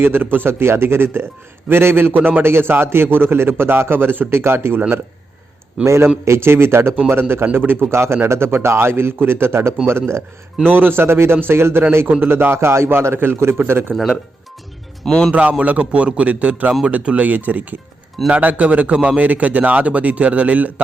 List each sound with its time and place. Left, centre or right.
0.0 s a man's voice: right
5.8 s a man's voice: right
15.0 s a man's voice: centre
15.3 s a man's voice: right